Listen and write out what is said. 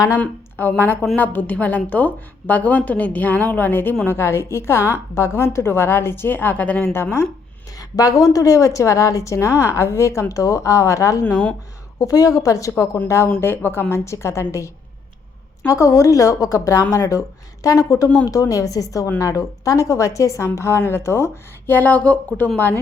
మనం మనకున్న బుద్ధిబలంతో భగవంతుని ధ్యానంలో అనేది మునగాలి. ఇక భగవంతుడు వరాలిచ్చే ఆ కథను విందామా? భగవంతుడే వచ్చి వరాలిచ్చిన అవివేకంతో ఆ వరాలను ఉపయోగపరుచుకోకుండా ఉండే ఒక మంచి కథ అండి. ఒక ఊరిలో ఒక బ్రాహ్మణుడు తన కుటుంబంతో నివసిస్తూ ఉన్నాడు. తనకు వచ్చే సంభావనలతో ఎలాగో కుటుంబాన్ని